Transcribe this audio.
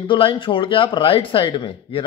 एक दो लाइन छोड़ के आप राइट साइड में, ये।